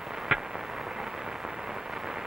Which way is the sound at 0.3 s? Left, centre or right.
Centre.